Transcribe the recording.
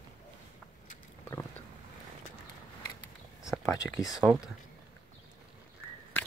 Pronto. Essa parte aqui solta.